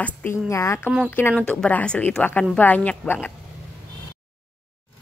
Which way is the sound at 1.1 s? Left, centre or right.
Left.